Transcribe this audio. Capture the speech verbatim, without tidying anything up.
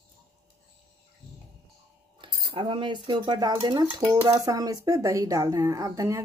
अब हमें इसके ऊपर डाल देना, थोड़ा सा हम इस पर दही डाल रहे हैं। आप धनिया।